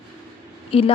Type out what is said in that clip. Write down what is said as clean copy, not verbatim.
ఇలా.